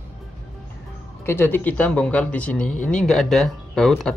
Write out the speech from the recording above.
Oke, jadi kita bongkar di sini. Ini nggak ada baut.